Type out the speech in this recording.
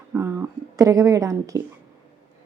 తిరగవేయడానికి.